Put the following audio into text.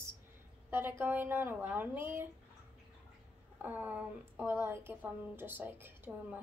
That are going on around me, or like if I'm just like doing my